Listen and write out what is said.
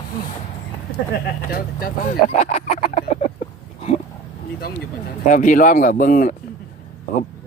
เจ้าต้องอย่าง มีต้องอยู่ประจำ ถ้าพี่ล้อมกับเบิ่ง